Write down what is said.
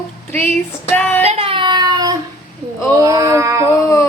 3, start. ಓಹೋ.